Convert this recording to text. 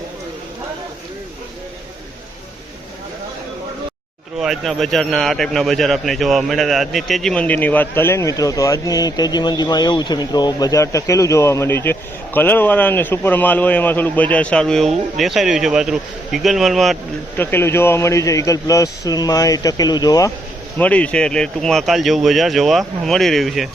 મિત્રો, આજના બજારના આ ટાઈપના બજાર આપને જોવા મળ્યા હતા. આજની તેજી મંદીની વાત કરીએ ને મિત્રો, તો આજની તેજી મંદીમાં એવું છે મિત્રો, બજાર ટકેલું જોવા મળ્યું છે. કલરવાળા અને સુપર માલ હોય એમાં થોડું બજાર સારું એવું દેખાઈ રહ્યું છે. બાથરૂ ઈગલ માલમાં ટકેલું જોવા મળ્યું છે, ઈગલ પ્લસમાં એ ટકેલું જોવા મળ્યું છે. એટલે ટૂંકમાં કાલ જેવું બજાર જોવા મળી રહ્યું છે.